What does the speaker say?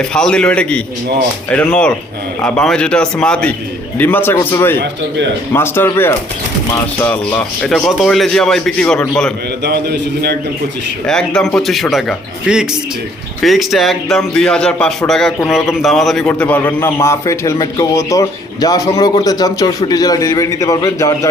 ফাল দিল, এটা কি? নর। এটা নর। আর বামে যেটা আছে মাদি। ডিম বাচ্চা করছে ভাই? Master pair. Master pair, মাশাআল্লাহ। এটা কত হইলে জিয়া ভাই বিক্রি করবেন বলেন? এটা দামাদামি শুধু একদম 2500। একদম 2500 টাকা ফিক্সড। ফিক্সড একদম 2500 টাকা, কোনো রকম দামাদামি করতে পারবেন না। মাফেট হেলমেট কবুতর যা সংগ্রহ করতে চান 64 জেলা ডেলিভারি নিতে পারবেন, যার যার।